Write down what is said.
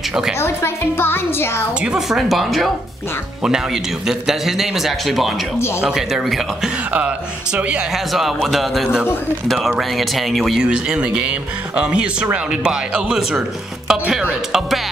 Okay. Oh, it's my friend Bonjo. Do you have a friend, Bonjo? No. Well, now you do. His name is actually Bonjo. Yeah. Okay, there we go. So yeah, it has the orangutan you will use in the game. He is surrounded by a lizard, a parrot, a bat,